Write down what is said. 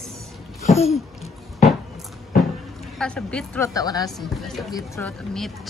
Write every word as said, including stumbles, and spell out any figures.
That's a beetroot that one, Asi. That's a beetroot meat.